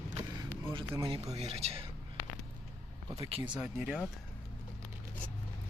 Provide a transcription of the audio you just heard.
Можете мені повірити. Отакий задній ряд.